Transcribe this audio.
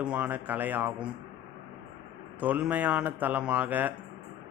கட்டுமானக் கலை ஆகும். தொன்மையான தளமாக.